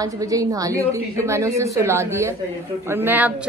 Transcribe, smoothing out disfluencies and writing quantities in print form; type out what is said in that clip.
5 बजे ही नहा ली थी, तो मैंने उसे सुला दिया और मैं अब।